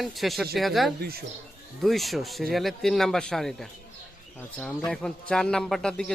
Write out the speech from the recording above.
66,200। 200 সিরিয়ালের 3 নাম্বার সার এটা। আচ্ছা, আমরা এখন 4 নাম্বারটার দিকে।